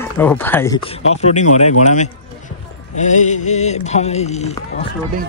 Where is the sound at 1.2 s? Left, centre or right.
Centre.